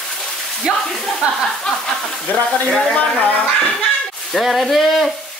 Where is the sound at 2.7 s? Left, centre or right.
Centre.